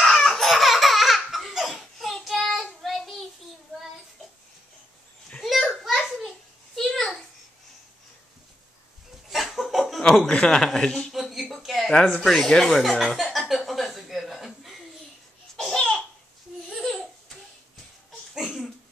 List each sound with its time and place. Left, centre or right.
0.0 s laughter: centre
1.5 s a sound: centre
2.6 s child singing: centre
5.4 s a sound: centre
6.8 s a sound: centre
9.3 s chuckle: centre
10.3 s speech: centre
11.1 s a sound: centre
11.9 s speech: centre
13.0 s chuckle: centre
15.5 s babbling: centre
16.8 s laughter: centre
18.3 s laughter: centre